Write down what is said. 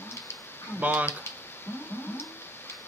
Bonk.